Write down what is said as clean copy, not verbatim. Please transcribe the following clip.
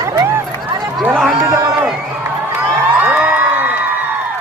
गेला हंडीच्या बरोबर. हो.